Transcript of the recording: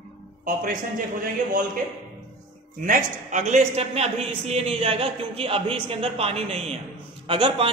Operation check हो जाएंगे wall के। नेक्स्ट अगले स्टेप में अभी इसलिए नहीं जाएगा क्योंकि अभी इसके अंदर पानी नहीं है। अगर पानी